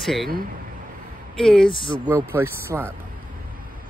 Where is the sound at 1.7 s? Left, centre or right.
Centre.